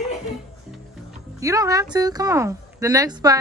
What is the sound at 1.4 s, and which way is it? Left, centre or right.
A woman's voice, centre.